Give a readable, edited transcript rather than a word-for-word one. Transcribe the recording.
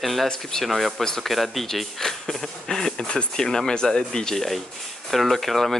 En la descripción había puesto que era DJ, entonces tiene una mesa de DJ ahí. Pero lo que realmente